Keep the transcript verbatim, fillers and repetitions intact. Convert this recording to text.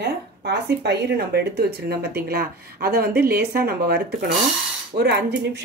பாசி பயிறு நம்ம எடுத்து வச்சுருந்தோம் பார்த்தீங்களா, அதை வந்து லேசாக நம்ம வறுத்துக்கணும். ஒரு அஞ்சு நிமிஷம்.